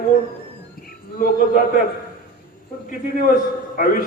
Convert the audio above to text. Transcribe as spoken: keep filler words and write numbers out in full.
लोक जातात, पण किती दिवस आयुष्य.